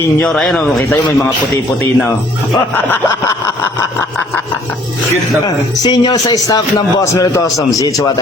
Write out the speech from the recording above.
Senior, ayan oh, kita nyo may mga puti-puti na oh. Cute naman. Senior sa staff ng Boss Mel Custom Seats, what.